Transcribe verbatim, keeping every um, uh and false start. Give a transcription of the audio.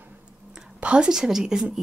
Positivity isn't